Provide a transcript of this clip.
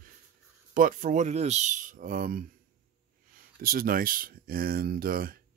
But for what it is, this is nice, and